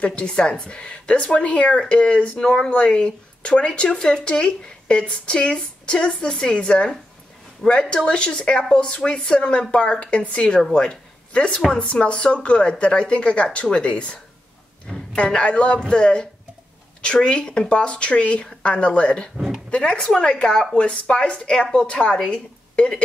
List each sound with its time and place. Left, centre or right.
0.0 s a woman's voice: left